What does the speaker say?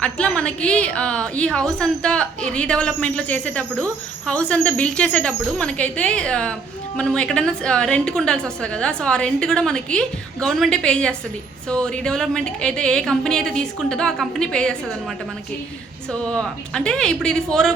అట్లా మనకి ఈ హౌస్ అంతా రీడెవలప్మెంట్లో చేసేటప్పుడు, హౌస్ అంతా బిల్డ్ చేసేటప్పుడు మనకైతే మనము ఎక్కడైనా రెంట్కి ఉండాల్సి వస్తుంది కదా. సో ఆ రెంట్ కూడా మనకి గవర్నమెంటే పే చేస్తుంది. సో రీడెవలప్మెంట్కి అయితే ఏ కంపెనీ అయితే తీసుకుంటుందో ఆ కంపెనీ పే చేస్తుంది అనమాట మనకి. సో అంటే ఇప్పుడు ఇది 4.